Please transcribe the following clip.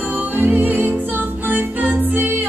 Wings of my fancy.